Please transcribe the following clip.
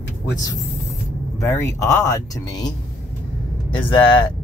What's very odd to me is that